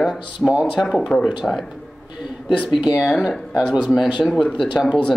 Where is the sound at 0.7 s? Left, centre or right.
Centre.